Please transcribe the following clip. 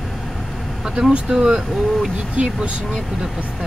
Потому что у детей больше некуда поставить.